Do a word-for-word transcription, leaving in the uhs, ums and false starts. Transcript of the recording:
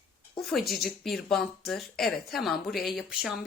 Ufacıcık bir banttır. Evet, hemen buraya yapışan